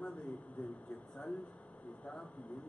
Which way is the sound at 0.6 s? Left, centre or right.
Left.